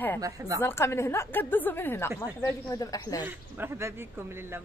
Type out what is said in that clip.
مرحبا. الزنقة من هنا غدوزو من هنا. مرحبا بك مدام أحلام. مرحبا بكم لاله.